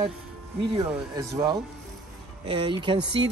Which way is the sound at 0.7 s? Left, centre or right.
Centre.